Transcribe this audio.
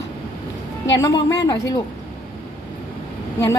แหงนมามองแม่หน่อยสิลูก แหงนมา